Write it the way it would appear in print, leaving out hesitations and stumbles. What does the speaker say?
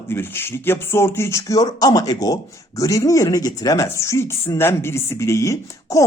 Bir kişilik yapısı ortaya çıkıyor ama ego görevini yerine getiremez. Şu ikisinden birisi bireyi